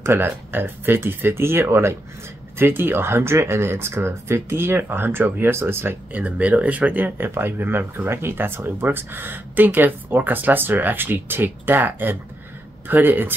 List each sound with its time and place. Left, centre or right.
0.0 s speech: right
6.1 s speech: right